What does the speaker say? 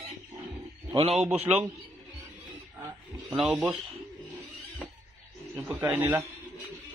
O naubos long? O naubos? Yung pagkain nila?